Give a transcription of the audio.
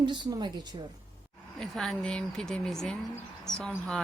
Şimdi sunuma geçiyorum. Efendim, pidemizin son hali.